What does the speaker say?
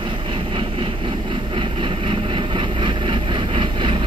(no speech)